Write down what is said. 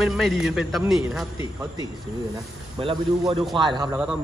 ไม่ดีมันเป็นตำหนินะครับ ติเขาติซื้อนะเหมือนเราไปดูวัวดูควายนะครับเราก็ต้อง